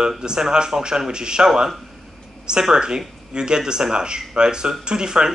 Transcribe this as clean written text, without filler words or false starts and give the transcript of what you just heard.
the same hash function, which is SHA-1, separately, you get the same hash, right? So two different